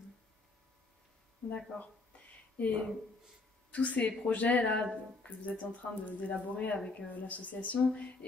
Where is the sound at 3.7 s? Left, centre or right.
Left.